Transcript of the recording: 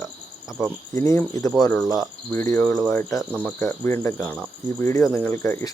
അപ്പം ഇനിയും ഇതുപോലുള്ള വീഡിയോകളുമായിട്ട് നമുക്ക് വീണ്ടും കാണാം. ഈ വീഡിയോ നിങ്ങൾക്ക്